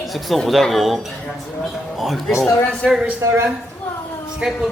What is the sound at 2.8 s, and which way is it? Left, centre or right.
Speech, centre.